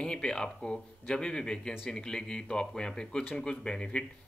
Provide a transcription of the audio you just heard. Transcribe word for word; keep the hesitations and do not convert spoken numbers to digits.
यहीं पे आपको जब भी वैकेंसी निकलेगी तो आपको यहाँ पे कुछ न कुछ बेनिफिट।